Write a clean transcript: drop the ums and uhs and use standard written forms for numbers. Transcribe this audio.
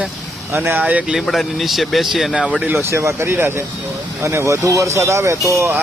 અને આ એક લીમડાની નીચે બેસી અને આ વડીલો સેવા કરી રહ્યા છે. અને વધુ વરસાદ આવે તો.